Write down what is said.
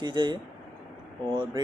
चीज़ है ये। और।